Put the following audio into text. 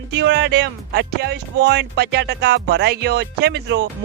Dantiwada dam 28.50% ભરાઈ ગયો છે મિત્રો.